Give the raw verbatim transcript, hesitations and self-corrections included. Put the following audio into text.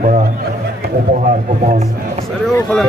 পৰা উপহাৰ কুপন। চাৰিওফালে।